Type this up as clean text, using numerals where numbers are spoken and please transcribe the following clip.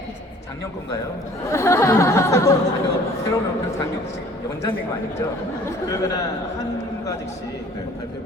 작년 건가요? 새로운 목표 작년 연장된 거 아니죠? 그러면은 한 가지씩 네. 발표해.